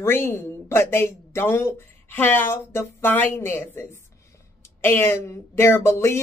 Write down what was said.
Dream, but they don't have the finances. And they're believing.